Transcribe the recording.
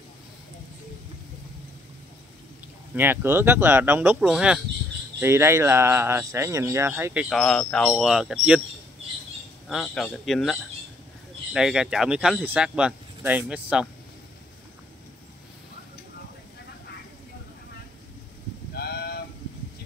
Nhà cửa rất là đông đúc luôn ha. Thì đây là sẽ nhìn ra thấy cây cầu Rạch Dinh. Đó, cầu Rạch Dinh đó. Đây ra chợ Mỹ Khánh thì sát bên, đây mé sông.